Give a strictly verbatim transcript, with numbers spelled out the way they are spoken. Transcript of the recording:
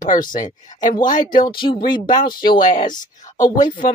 person. And why don't you rebounce your ass away from